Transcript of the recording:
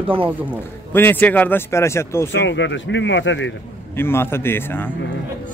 Damazlıq malı. Bu neçəyə qardaş, bərəkətli olsun. Sağ ol qardaş, 1000 manata deyirəm. 1000 manata deyirsən, ha?